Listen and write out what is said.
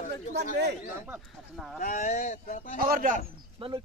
Order.